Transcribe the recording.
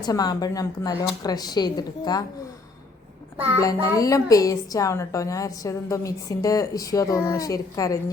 മാമ്പഴം നമുക്ക് നല്ലോണം ക്രഷ് ചെയ്തെടുക്കാം. നല്ല പേസ്റ്റ് ആവണം കേട്ടോ. ഞാൻ അരച്ചത് എന്തോ മിക്സിന്റെ ഇഷ്യൂ തോന്നുന്നു, ശരിക്കും.